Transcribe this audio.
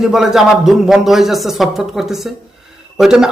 বলে যে আমার দুম বন্ধ হয়ে যাচ্ছে, ছটফট করতেছে, ওইটা আমি।